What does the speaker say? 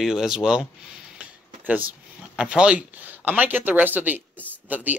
You as well, because I might get the rest of the